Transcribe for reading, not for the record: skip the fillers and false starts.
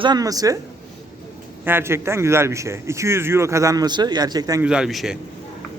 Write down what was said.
Kazanması gerçekten güzel bir şey. 200 euro kazanması gerçekten güzel bir şey.